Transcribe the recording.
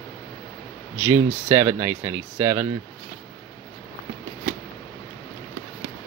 June 7, 1997.